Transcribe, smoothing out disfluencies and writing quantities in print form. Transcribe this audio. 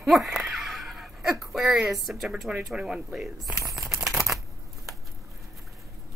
Aquarius, September 2021, please.